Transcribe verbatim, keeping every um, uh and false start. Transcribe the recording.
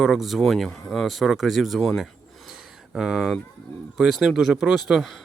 сорок дзвонів, е, сорок разів дзвони. Е, Пояснив дуже просто.